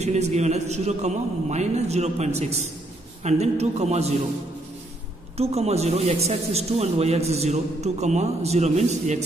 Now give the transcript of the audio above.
Is given as 0 comma minus 0.6 and then 2 comma 0. 2 comma 0, x axis 2 and y axis 0. 2 comma 0 means x.